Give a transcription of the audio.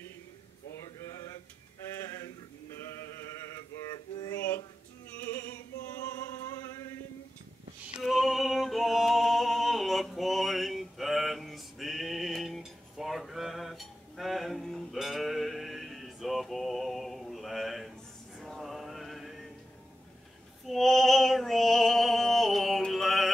Forget and never brought to mind. Should auld acquaintance be forget and days of auld lang syne? For auld